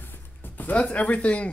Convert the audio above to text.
So that's everything